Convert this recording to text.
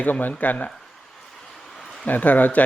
ก็เหมือนกันนะ ถ้าเราใจ